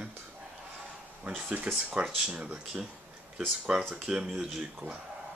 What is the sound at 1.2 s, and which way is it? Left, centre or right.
Speech, right.